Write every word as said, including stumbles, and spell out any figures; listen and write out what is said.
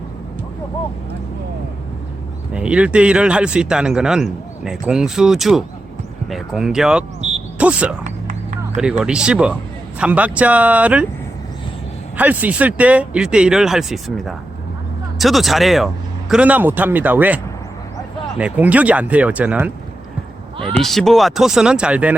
네, 일 대일을 할 수 있다는 것은 네, 공수주, 네, 공격, 토스, 그리고 리시버 삼박자를 할 수 있을 때 일 대일을 할 수 있습니다. 저도 잘해요. 그러나 못합니다. 왜? 네, 공격이 안 돼요, 저는. 네, 리시브와 토스는 잘 되는.